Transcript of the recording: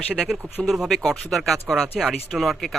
সে দেখেন খুব সুন্দরভাবে কটসুতার কাজ করা আছে আর স্টোন ওয়ার্কের।